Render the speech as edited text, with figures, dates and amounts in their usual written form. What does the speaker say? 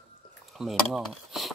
Mềm ngon.